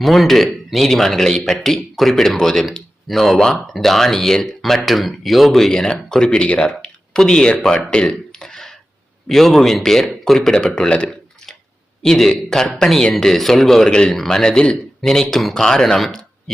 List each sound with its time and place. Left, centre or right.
0.0 s speech: centre
7.8 s a sound: centre
9.3 s speech: centre; by 11.2 s left
12.0 s speech: centre